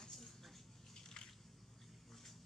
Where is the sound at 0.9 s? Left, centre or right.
Left.